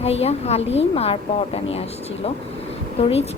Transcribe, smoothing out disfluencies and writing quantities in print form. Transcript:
ভাইয়া হালিম আর পরোটা নিয়ে আসছিল। তো রিচ।